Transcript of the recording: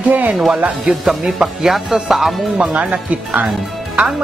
Again, wala gyud kami pakyasa sa among mga nakitaan. Ang